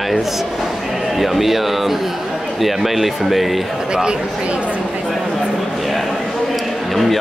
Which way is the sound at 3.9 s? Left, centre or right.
Right.